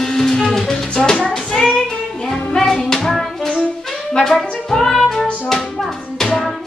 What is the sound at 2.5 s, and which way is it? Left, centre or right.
Music, centre.